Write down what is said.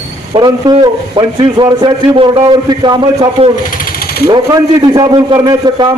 परंतु 25 वर्षाची बोर्डावरती कामं छापून लोकांची दिशाभूल करण्याचं काम.